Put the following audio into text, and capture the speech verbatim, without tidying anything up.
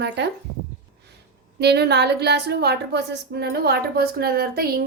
నేను నాలుగు గ్లాసులు వాటర్ పోసేసుకున్నాను. వాటర్ పోసుకున్న తర్వాత.